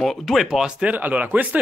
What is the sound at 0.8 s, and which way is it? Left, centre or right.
Speech, right.